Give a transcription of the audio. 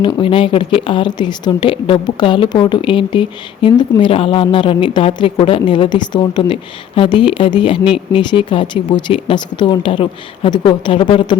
వినాయకుడికి ఆరతి ఇస్తుంటే డబ్బు కాలిపోవడం ఏంటి, ఎందుకు మీరు అలా అన్నారని దాత్రి కూడా నిలదీస్తూ ఉంటుంది. అది అది అని నిషి కాచి బూచి నసుకుతూ ఉంటారు. అదిగో తడబడుతున్న.